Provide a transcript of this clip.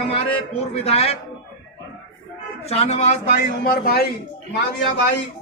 हमारे पूर्व विधायक शाहनवाज भाई, उमर भाई, माविया भाई।